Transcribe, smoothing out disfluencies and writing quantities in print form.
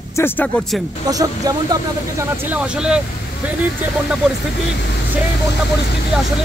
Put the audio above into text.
চেষ্টা করছেন। দর্শক, যেমনটা আপনাদেরকে জানাচ্ছিলাম, আসলে ফেনীর যে বন্যা পরিস্থিতি, সেই বন্যা পরিস্থিতি আসলে।